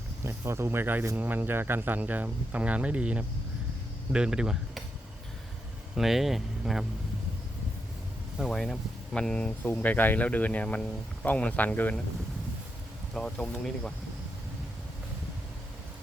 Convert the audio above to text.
นี่พอซูมไกลๆถึงมันจะการสั่นจะทำงานไม่ดีนะครับ เดินไปดีกว่า นี่นะครับ ไม่ไหวนะมันซูมไกลๆแล้วเดินเนี่ยมันกล้องมันสั่นเกินนะ รอชมตรงนี้ดีกว่า